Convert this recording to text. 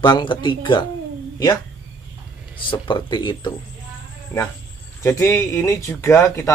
Lubang ketiga ya, seperti itu. Nah, jadi ini juga kita